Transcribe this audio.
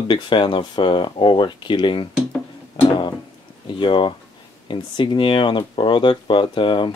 Big fan of overkilling your insignia on a product, but